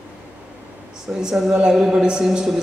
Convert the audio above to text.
So he said, well, everybody seems to be